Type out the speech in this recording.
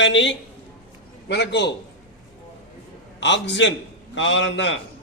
కానీ మనకు ఆక్సిజన్ కావాలన్నా.